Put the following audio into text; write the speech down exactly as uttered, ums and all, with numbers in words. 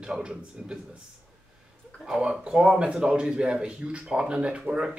Intelligence in business. Okay. Our core methodology is we have a huge partner network.